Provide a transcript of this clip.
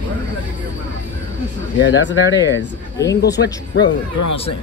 Yeah, that's what that is. Eagleswich Road crossing.